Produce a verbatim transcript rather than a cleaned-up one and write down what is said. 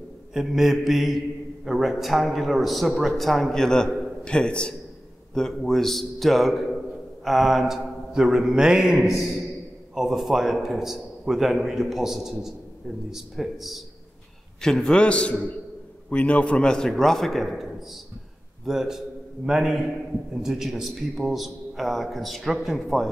It may be a rectangular, a subrectangular pit that was dug, and the remains of a fire pit were then redeposited in these pits. Conversely, we know from ethnographic evidence that many indigenous peoples uh, constructing fire